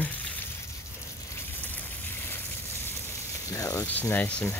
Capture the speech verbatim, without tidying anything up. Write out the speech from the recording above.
That looks nice and